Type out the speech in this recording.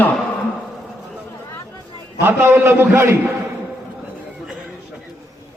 Ataullah Bukhari.